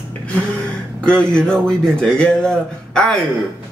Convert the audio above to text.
Girl, you know we've been together. Hey.